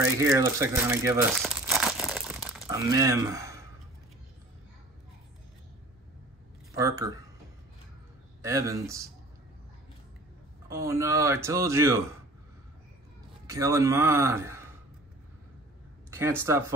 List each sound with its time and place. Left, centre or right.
0.0 s crumpling: centre
6.7 s speech: centre
8.4 s speech: centre
10.7 s speech: centre
13.5 s speech: centre
16.1 s speech: centre